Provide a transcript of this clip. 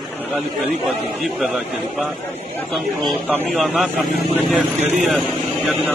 Μεγάλη περίπατη, γήπεδα κλπ. Όταν το Ταμείο Ανάκαμψης που είναι μια ευκαιρία για την